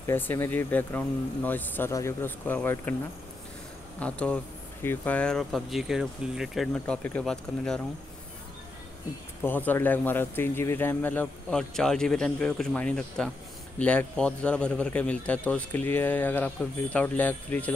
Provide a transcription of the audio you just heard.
वैसे मेरी background noise ज़्यादा आ रही होगी तो उसको अवॉइड करना। हाँ, तो फ्री फायर और पबजी के रिलेटेड मैं टॉपिक पे बात करने जा रहा हूँ। बहुत ज़्यादा लैग मारा है, 3 GB RAM मतलब और 4 GB RAM पे कुछ मायने नहीं रखता। लैग बहुत ज़्यादा भर भर के मिलता है। तो उसके लिए अगर आपको without lag free चला।